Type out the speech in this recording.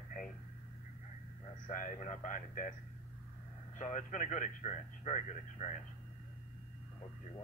Paint. We're outside, we're not behind a desk. So it's been a good experience, very good experience. What could you want?